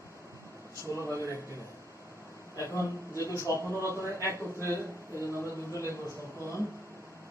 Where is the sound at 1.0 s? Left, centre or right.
Left.